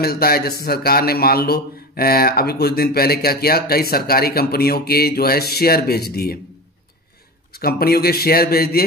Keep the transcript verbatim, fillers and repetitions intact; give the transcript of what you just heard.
मिलता है। जैसे सरकार ने मान लो अभी कुछ दिन पहले क्या किया, कई सरकारी कंपनियों के जो है शेयर बेच दिए, कंपनियों के शेयर बेच दिए।